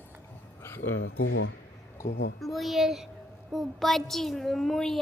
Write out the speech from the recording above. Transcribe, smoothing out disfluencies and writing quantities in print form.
Кого? Кого? Моє купатіну моя.